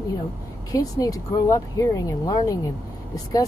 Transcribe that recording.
You know, kids need to grow up hearing and learning and discussing.